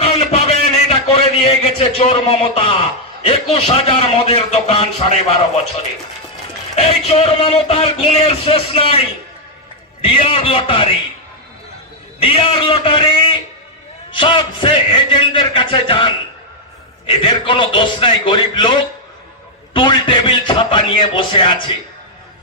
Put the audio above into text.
পাবেন, এটা করে দিয়ে গেছে চোর মমতা। 21,000 মদের দোকান 12.5 বছরে। এই চোর মমতার গুণের শেষ নাই। Deer lottery, deer lottery, সব সে এজেন্টদের কাছে যান, এদের কোনো দোষ নাই, গরিব লোক টুল টেবিল ছাতা নিয়ে বসে আছে।